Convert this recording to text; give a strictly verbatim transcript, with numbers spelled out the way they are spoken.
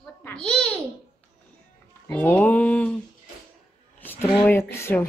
Вот так. О, строят все.